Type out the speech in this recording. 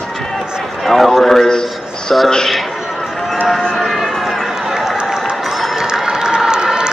Alvarez, Such.